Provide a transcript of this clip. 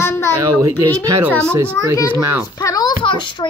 Oh, his petals, his mouth. His petals are straight.